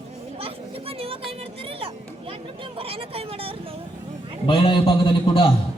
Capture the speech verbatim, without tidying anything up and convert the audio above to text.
First ನೀವ ಕೈ ಮಾಡ್ತೀರಿಲ್ಲ, ಎರಡು ಟೈಮ್ ಬರಾನ ಕೈ ಮಾಡೋರು ನಾವು. ಮಹಿಳಾ ವಿಭಾಗದಲ್ಲಿ ಕೂಡ.